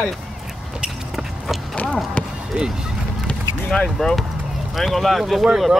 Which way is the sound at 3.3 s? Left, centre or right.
Left.